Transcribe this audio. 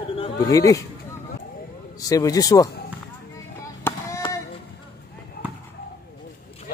Berhidi. Serve Joshua.